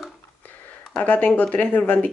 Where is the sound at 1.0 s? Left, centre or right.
Left.